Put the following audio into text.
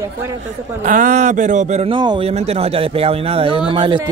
Afuera, entonces cuando... Ah, pero no, obviamente no se te ha despegado ni nada, es nomás el